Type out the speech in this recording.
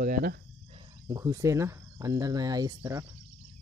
वगैरह घुसे ना, अंदर ना आए इस तरफ।